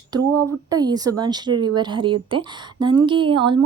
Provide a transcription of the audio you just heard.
Through out ಈ ಸುಬನ್ಸಿರಿ river ಹರಿಯುತ್ತೆ. ನನಗೆ almost.